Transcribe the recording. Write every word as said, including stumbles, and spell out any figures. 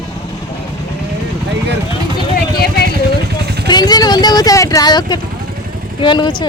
ప్రిన్సిని ముందే కూర్చోబెట్టరు, అదొక్కటి ఇవన్నీ కూర్చో.